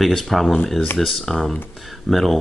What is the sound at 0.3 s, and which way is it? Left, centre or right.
Speech, centre.